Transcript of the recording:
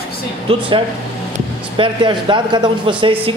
Sim. Tudo certo? Espero ter ajudado cada um de vocês. Siga.